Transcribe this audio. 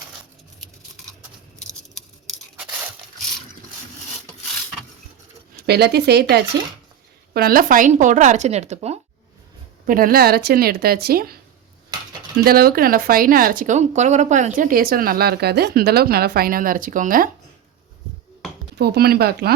இப்போ எல்லாத்தையும் சேர்த்தாச்சு. இப்போ நல்லா ஃபைன் பவுடர் அரைச்சி வந்து எடுத்துப்போம். இப்போ நல்லா அரைச்சி வந்து எடுத்தாச்சு. இந்த அளவுக்கு நல்லா ஃபைனாக அரைச்சிக்கோங்க. குறை குறைப்பாக இருந்துச்சுன்னா டேஸ்ட் வந்து நல்லா இருக்காது. இந்த அளவுக்கு நல்லா ஃபைனாக வந்து அரைச்சிக்கோங்க. இப்போ ஓப்பன் பண்ணி பார்க்கலாம்.